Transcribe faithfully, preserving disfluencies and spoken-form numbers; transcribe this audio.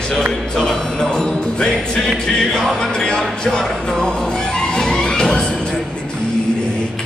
Intorno venti chilometri al giorno. Per poi sentirmi dire.